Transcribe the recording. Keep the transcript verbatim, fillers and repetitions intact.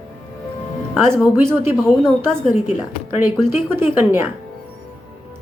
आज भाऊबीज होती, भाऊ नव्हताच घरी तिला, कारण एकुलती एक होती कन्या.